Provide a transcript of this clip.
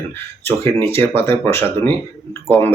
চোখের নিচের পাতায় প্রসাধনী কম।